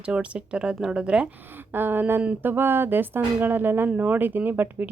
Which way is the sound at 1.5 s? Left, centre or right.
Right.